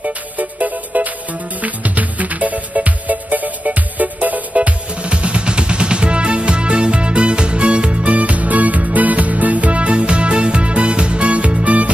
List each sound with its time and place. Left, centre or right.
0.0 s music: right